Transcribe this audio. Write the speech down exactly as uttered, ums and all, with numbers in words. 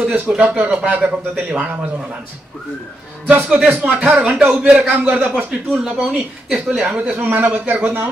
देशको डाक्टर र प्राध्यापक त त्यसले भाँडा मजाउन लान्छ। जसको देशमा अठार घन्टा उभिएर काम गर्दा बस्ने टुल नपाउने, त्यस्तोले हाम्रो देशमा मानव अधिकार खोज्न आउने।